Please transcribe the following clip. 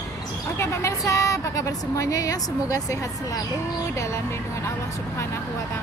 Oke pemirsa, apa kabar semuanya ya? Semoga sehat selalu dalam lindungan Allah Subhanahu wa.